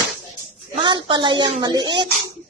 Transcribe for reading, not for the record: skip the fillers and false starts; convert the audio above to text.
Mahal pala yung maliit.